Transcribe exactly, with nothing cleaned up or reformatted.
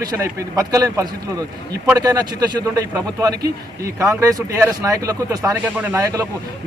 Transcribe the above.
అయిపోయింది, బతకలేని పరిస్థితులు. ఇప్పటికైనా చిత్తశుద్ధి ఉండే ఈ ప్రభుత్వానికి, ఈ కాంగ్రెస్ టీఆర్ఎస్ నాయకులకు, ఇక్కడ స్థానికంగా ఉండే నాయకులకు.